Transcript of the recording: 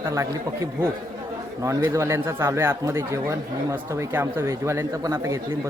आता लागली पक्की भूक. नॉनव्हेजवाल्यांचं चालू आहे आतमध्ये जेवण. मी मस्तपैकी आमचं व्हेजवाल्यांचं पण आता घेतली.